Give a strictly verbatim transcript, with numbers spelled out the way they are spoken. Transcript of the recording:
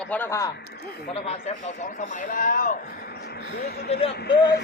พรนภาพรนภาแชมป์เก่าสองสมัยแล้ว หรือคุณจะเลือกเบอร์